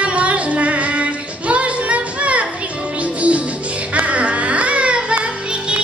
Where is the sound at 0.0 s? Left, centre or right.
Right.